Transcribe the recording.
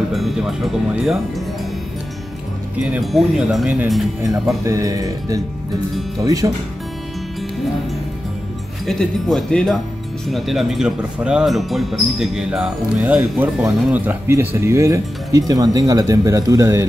Permite mayor comodidad. Tiene puño también en la parte del tobillo. Este tipo de tela es una tela microperforada, lo cual permite que la humedad del cuerpo cuando uno transpire se libere y te mantenga la temperatura